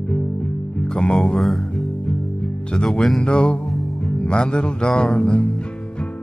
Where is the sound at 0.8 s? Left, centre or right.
Centre.